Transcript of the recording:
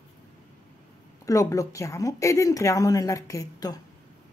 Lo blocchiamo ed entriamo nell'archetto.